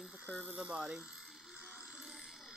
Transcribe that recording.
The curve of the body.